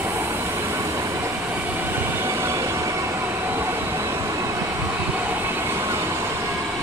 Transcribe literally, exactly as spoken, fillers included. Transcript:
(no speech)